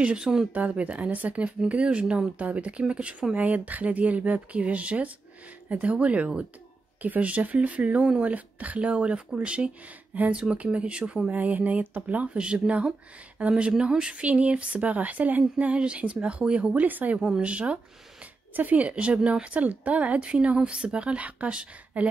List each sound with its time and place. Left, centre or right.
0.2 s speech: centre
0.5 s speech: right
11.2 s speech: right
12.4 s speech: right
15.8 s speech: right
16.7 s speech: right
17.4 s speech: right